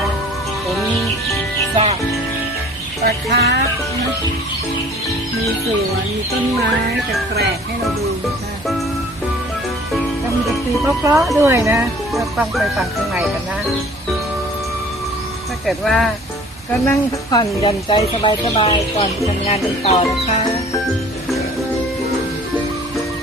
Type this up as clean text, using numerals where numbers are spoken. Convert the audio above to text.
เป็น สระ ปลาคาร์ฟนะ มีสวนมีต้นไม้แปลกๆให้เราดูนะคะ ก็มีดนตรีเพราะๆด้วยนะก็ต้องไปฟังข้างในกันนะ ถ้าเกิดว่าก็นั่งพักผ่อนหย่อนใจสบายๆก่อนทำงานกันต่อนะคะ